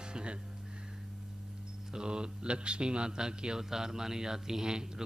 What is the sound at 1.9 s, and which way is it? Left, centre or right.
Speech, right.